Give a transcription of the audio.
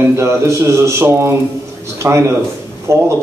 And this is a song, it's kind of all the